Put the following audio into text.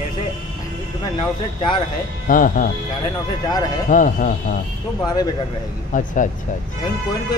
जैसे इसमें 9 से 4 है, हाँ हाँ, 9:30 से 4 है, हाँ हाँ हाँ, तो 12 बजे तक रहेगी। अच्छा अच्छा अच्छा। लेकिन कोई न कोई।